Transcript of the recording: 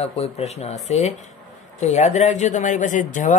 કોઈ પ્રશ્ન હશે તો યાદ રાખજો, તમારી પાસે જવાબ.